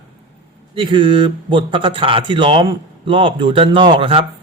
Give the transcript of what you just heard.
นี่คือบทพระคาถาที่ล้อมรอบอยู่ด้านนอกนะครับ